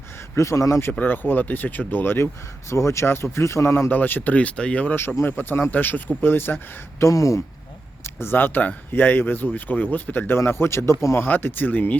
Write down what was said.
Плюс вона нам ще прорахувала 1000 доларів свого часу, плюс вона нам дала ще 300 євро, щоб ми пацанам теж щось купилися. Тому завтра я її везу у військовий госпіталь, де вона хоче допомагати цілий місяць.